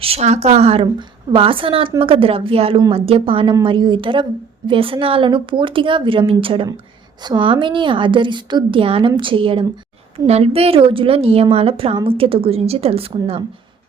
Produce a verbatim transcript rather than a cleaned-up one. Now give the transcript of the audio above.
శాకాహారం, వాసనాత్మక ద్రవ్యాలు, మద్యపానం మరియు ఇతర వ్యసనాలను పూర్తిగా విరమించడం, స్వామిని ఆదరిస్తూ ధ్యానం చేయడం. నలభై రోజుల నియమాల ప్రాముఖ్యత గురించి తెలుసుకుందాం.